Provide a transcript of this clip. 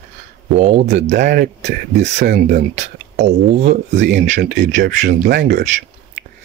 Was the direct descendant of the ancient Egyptian language.